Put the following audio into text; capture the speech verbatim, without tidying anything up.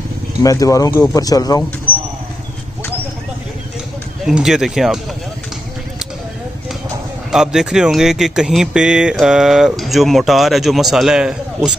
मैं दीवारों के ऊपर चल रहा हूँ। ये देखें आप, आप देख रहे होंगे कि कहीं पे जो मोटार है, जो मसाला है, उस।